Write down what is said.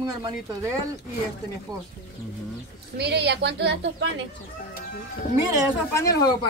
Un hermanito de él y mi esposo. Mire, ¿y a cuánto da estos panes? Mire, esos panes los hago.